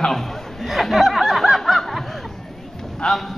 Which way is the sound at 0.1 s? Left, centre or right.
Centre.